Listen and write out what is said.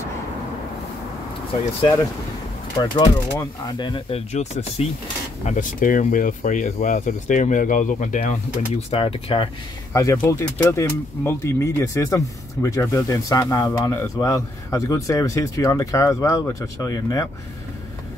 So you set it for driver one, and then it adjusts the seat and the steering wheel for you as well. So the steering wheel goes up and down when you start the car. Has your built-in multimedia system, which are built-in sat nav on it as well. Has a good service history on the car as well, which I'll show you now.